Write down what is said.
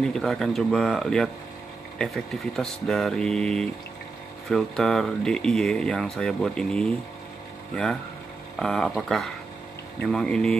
Ini kita akan coba lihat efektivitas dari filter DIY yang saya buat ini ya. Apakah memang ini